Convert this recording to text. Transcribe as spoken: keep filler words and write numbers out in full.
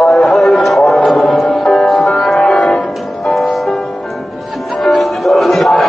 Freiheit träumen.